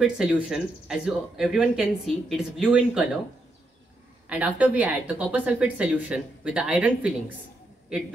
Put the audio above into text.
Solution, as everyone can see, it is blue in color. And after we add the copper sulphate solution with the iron fillings,